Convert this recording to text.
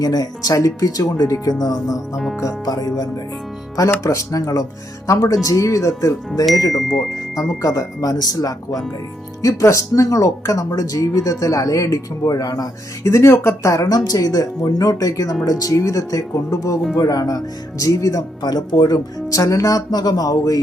ഇങ്ങനെ ചലിപ്പിച്ചുകൊണ്ടിരിക്കുന്നതെന്ന് നമുക്ക് പറയുവാൻ കഴിയും. പല പ്രശ്നങ്ങളും നമ്മുടെ ജീവിതത്തിൽ നേരിടുമ്പോൾ നമുക്കത് മനസ്സിലാക്കുവാൻ കഴിയും. ഈ പ്രശ്നങ്ങളൊക്കെ നമ്മുടെ ജീവിതത്തിൽ അലയടിക്കുമ്പോഴാണ്, ഇതിനെയൊക്കെ തരണം ചെയ്ത് മുന്നോട്ടേക്ക് നമ്മുടെ ജീവിതത്തെ കൊണ്ടുപോകുമ്പോഴാണ് ജീവിതം പലപ്പോഴും ചലനാത്മകമാവുകയും.